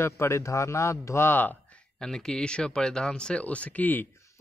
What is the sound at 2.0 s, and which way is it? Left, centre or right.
Speech, centre.